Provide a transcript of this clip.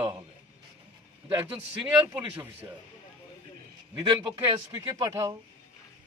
হবে। কিন্তু একজন senior police officer, নিদেন পক্ষে এসপি কে পাঠাও।